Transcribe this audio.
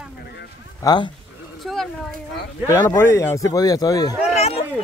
¿Ah? Sugar me va a ayudar. Pero ya no podía, o sí podía todavía.